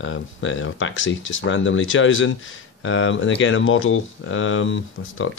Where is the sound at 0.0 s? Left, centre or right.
Left.